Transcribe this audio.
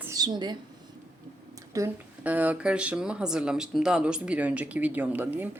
Şimdi dün karışımımı hazırlamıştım. Daha doğrusu bir önceki videomda diyeyim.